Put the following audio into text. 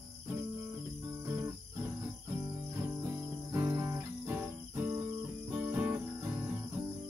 (no speech)